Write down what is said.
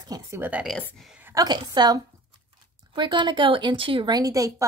Can't see what that is. Okay, so we're going to go into Rainy Day.